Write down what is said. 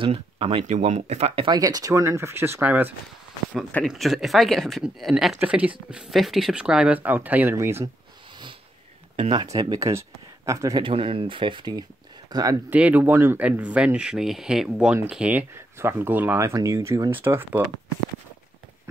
I might do one. If I get to 250 subscribers, just if I get an extra 50 subscribers, I'll tell you the reason. And that's it, because after I hit 250, because I did want to eventually hit 1K so I can go live on YouTube and stuff, but.